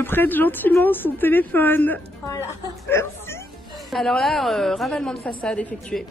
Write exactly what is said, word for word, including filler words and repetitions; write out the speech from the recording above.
Prête gentiment son téléphone. Voilà. Merci. Alors là, euh, ravalement de façade effectué.